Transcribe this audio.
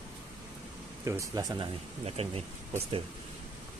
Tu sebelah sana ni, belakang ni poster.